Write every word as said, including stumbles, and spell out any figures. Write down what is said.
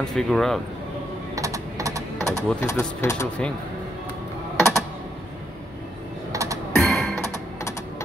Figure out like what is the special thing.